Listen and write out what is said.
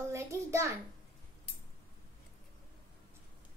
Already done.